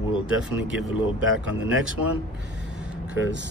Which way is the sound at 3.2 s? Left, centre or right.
Right.